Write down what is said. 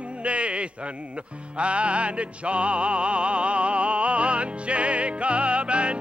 Nathan and John, Jacob and